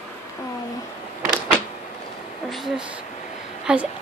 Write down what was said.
There's this has.